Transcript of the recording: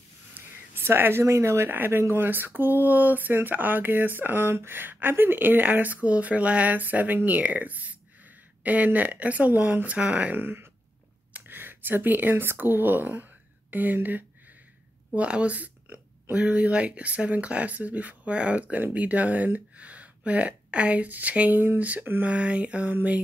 So as you may know it, I've been going to school since August. I've been in and out of school for the last 7 years. And that's a long time to be in school. And well, I was literally like 7 classes before I was going to be done. But I changed my